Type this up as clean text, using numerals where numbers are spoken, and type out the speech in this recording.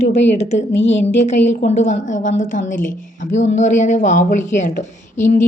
രൂപ എടുത്ത് നീ എന്റെ കയ്യിൽ കൊണ്ട് വന്ന് തന്നില്ലേ? അഭി ഒന്നും അറിയാതെ വാ പൊളിക്കുകയാണ് കേട്ടോ. ഇന്ത്യ.